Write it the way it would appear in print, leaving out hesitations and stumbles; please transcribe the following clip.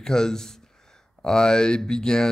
Because I began